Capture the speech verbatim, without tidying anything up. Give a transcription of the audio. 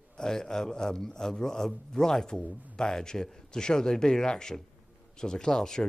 a, a, um, a, a rifle badge here to show they'd been in action. So the class showed.